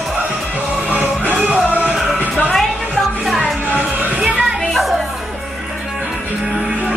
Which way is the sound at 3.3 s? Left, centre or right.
Centre.